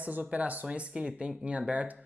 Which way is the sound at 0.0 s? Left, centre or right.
Right.